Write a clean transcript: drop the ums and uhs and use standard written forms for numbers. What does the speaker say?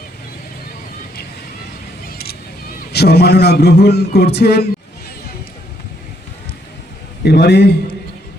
সম্মাননা গ্রহণ করছেন। এবারে।